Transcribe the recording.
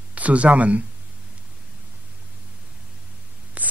Zusammen.